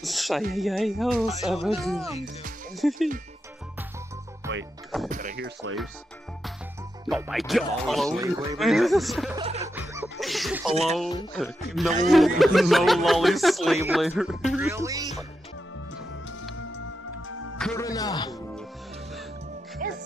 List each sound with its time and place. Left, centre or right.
0.0 s speech: centre
4.5 s music: right
5.1 s speech: right
7.1 s speech: centre
8.2 s speech: centre
8.5 s speech: centre
9.4 s music: right
9.8 s a sound: centre
11.8 s speech: centre
17.3 s music: left
17.6 s speech: centre
17.8 s speech: centre
19.8 s music: right